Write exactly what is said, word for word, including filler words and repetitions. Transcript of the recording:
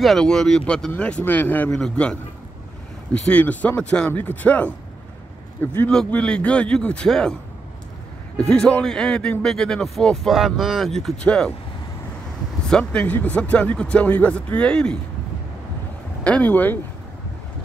Gotta worry about the next man having a gun. You see, in the summertime, you could tell. If you look really good, you could tell. If he's holding anything bigger than a four five nine, you could tell. Some things you could, sometimes you could tell when he has a three eighty. Anyway,